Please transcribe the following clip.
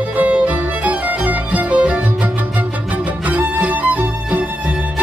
(no speech)